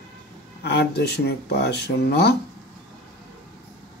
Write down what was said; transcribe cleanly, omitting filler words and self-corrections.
8.50।